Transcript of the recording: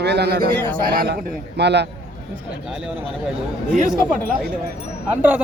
వేలు అన్నాడు. మళ్ళా. తీసుకోపట్టలా. అంటారా.